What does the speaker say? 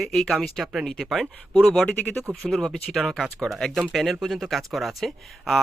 এই কামিজটা আপনারা নিতে পারেন। পুরো বডিতে কিন্তু খুব সুন্দরভাবে ছিটানো কাজ করা, একদম প্যানেল পর্যন্ত কাজ করা আছে।